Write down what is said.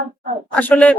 আসলে।